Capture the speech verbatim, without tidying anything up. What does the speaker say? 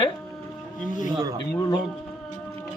Imrul Haque.